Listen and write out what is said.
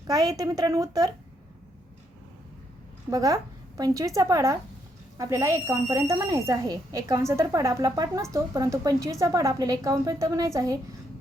काय येते मित्रांनो उत्तर? बघा, 25चा पाढा आपल्याला 51पर्यंत म्हणायचा आहे. 51चा तर पाढा आपला पाठ नसतो, परंतु 25चा पाढा आपल्याला 51पर्यंत म्हणायचा आहे.